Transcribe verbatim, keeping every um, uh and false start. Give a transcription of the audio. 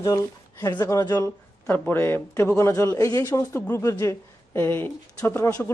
Hexaconazole, তারপরে tebuconazole, এই যে এই সমস্ত গ্রুপের যে এই ছত্রাকনাশকগুলো।